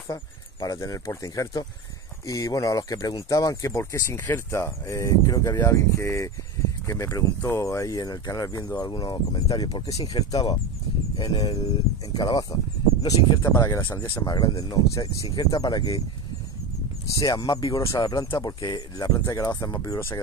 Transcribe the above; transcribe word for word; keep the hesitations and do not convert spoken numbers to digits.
Para tener porta injerto. Y bueno, a los que preguntaban que por qué se injerta, eh, creo que había alguien que, que me preguntó ahí en el canal viendo algunos comentarios, ¿por qué se injertaba en, el, en calabaza? No se injerta para que las sandías sean más grandes, no, se, se injerta para que sea más vigorosa la planta, porque la planta de calabaza es más vigorosa que